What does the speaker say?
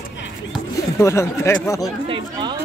Walang time out. Time out.